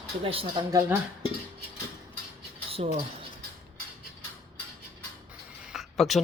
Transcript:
So guys, natanggal na. So, pag